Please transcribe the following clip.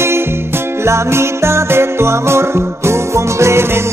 La mitad de tu amor, tu complemento.